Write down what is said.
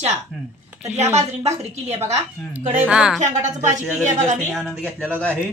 तर या बाजरीन भाकरी केली आहे बघा. कढई भरून खेंगाटाची भाजी केली आहे बघा मी. आनंद घेतलेलाच आहे.